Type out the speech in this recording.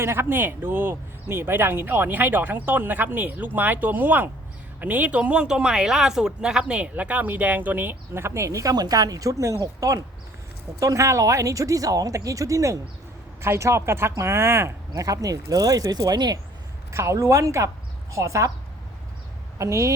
นะครับนี่ดูนี่ใบด่างหินอ่อนนี่ให้ดอกทั้งต้นนะครับนี่ลูกไม้ตัวม่วง อันนี้ตัวม่วงตัวใหม่ล่าสุดนะครับนี่แล้วก็มีแดงตัวนี้นะครับนี่ก็เหมือนกันอีกชุดหนึ่ง6ต้น6ต้น500อันนี้ชุดที่2แต่กี้ชุดที่1ใครชอบก็ทักมานะครับนี่เลยสวยๆนี่ ขาวล้วนกับห่อซับ อันนี้